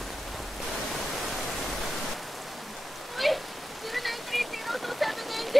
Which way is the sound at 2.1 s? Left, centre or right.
Centre.